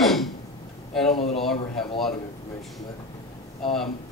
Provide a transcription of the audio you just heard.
I don't know that I'll ever have a lot of information, but.